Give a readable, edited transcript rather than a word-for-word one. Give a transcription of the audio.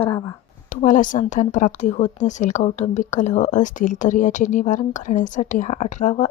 करावा. तुम्हाला संतान प्राप्ती होत नसेल, कौटुंबिक कलह असतील तर याचे निवारण करण्यासाठी हा 18वा.